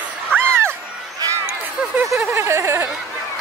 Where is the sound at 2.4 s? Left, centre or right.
Right.